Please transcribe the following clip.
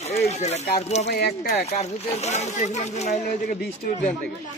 এই ছেলে কার্পু ভাই একটা কার্পুতে এরকম আমি চেয়েছিলাম যে নাইলে ওই দিকে 20 উদ্যান থেকে।